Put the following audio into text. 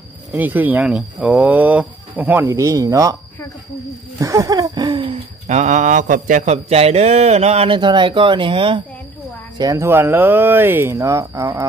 ອັນນີ້ຄືອີຫຍັງນີ້? ໂອ້ ຮ້ອນຢູ່ດີນີ້ເນາະ. ເອົາ ຂອບໃຈ ຂອບໃຈເດີເນາະ. ອັນນີ້ເທົ່າໃດກໍນີ້ຮະ? ແສນຖ້ວນ ແສນຖ້ວນເລີຍເນາະ. ເອົາ